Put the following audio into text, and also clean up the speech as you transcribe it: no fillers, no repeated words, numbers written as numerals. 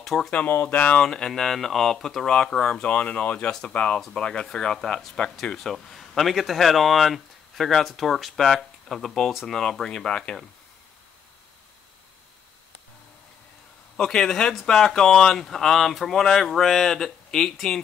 Torque them all down, and then I'll put the rocker arms on and I'll adjust the valves, but I got to figure out that spec too. So let me get the head on, figure out the torque spec of the bolts, and then I'll bring you back in. Okay, the head's back on. From what I read, 18